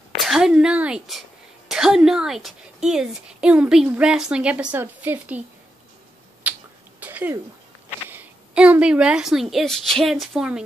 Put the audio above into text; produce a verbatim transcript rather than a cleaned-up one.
Tonight, tonight is M B Wrestling episode fifty-two. M B Wrestling is transforming.